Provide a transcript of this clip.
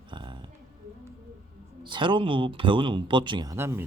새로 배우는 문법 중에 하나입니다.